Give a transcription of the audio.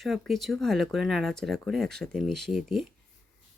সব কিছু ভালো করে নাড়াচাড়া করে একসাথে মিশিয়ে দিয়ে।